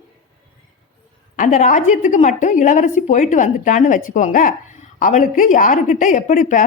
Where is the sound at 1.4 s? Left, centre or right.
Left.